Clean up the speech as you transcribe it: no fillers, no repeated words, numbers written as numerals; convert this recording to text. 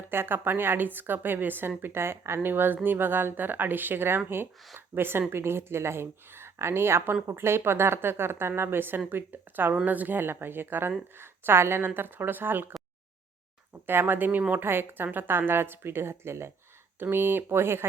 त्या कपाने 2.5 कप हे बेसन पीठ आहे आणि वजनी बघाल तर 250 ग्रॅम हे बेसन पीठ घेतलेलं आहे. आणि आपण कुठलाही पदार्थ करताना बेसन पीठ चाळूनच घ्यायला पाहिजे, कारण चाळल्यानंतर थोडंसं हलकं. त्यामध्ये मी मोठा एक चमचा तांदळाचं पीठ घातलेलं आहे. तुम्ही पोहे.